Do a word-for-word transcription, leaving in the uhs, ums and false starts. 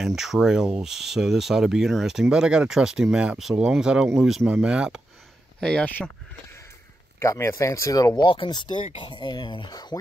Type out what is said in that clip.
And trails. So this ought to be interesting, but I got a trusty map. So long as I don't lose my map. Hey, Asha. Got me a fancy little walking stick, and we